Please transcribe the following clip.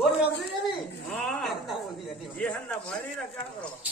ଗୋଡ଼ ରଖିଦେବି। ହଁ। ହେନ୍ତା ବୋଲି। ଇଏ ହେନ୍ତା ଭଏନି କାଁ କରବା?